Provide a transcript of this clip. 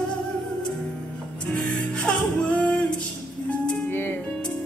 I worship you. Yeah.